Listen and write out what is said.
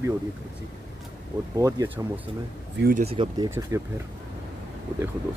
भी हो रही है थोड़ी सी, और बहुत ही अच्छा मौसम है। व्यू जैसे कि आप देख सकते हो। फिर वो देखो दोस्तों।